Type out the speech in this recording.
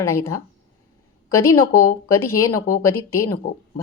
नाहीत हा. कधी नको, कधी हे नको, कधी ते नको.